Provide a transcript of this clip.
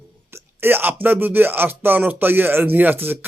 এই আপনার বিরুদ্ধে আস্থা অনাস্থা ইয়ে নিয়ে আসতেছে।